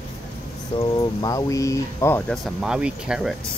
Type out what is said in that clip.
So Maui, oh, that's a Maui carrots.